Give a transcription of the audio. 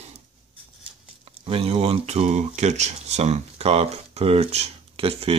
When you want to catch some carp, perch, catfish.